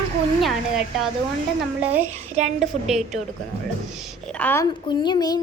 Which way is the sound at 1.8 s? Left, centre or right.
Centre.